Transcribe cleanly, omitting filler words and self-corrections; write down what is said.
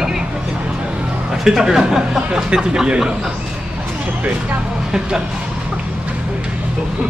아, 캐티. 캐티.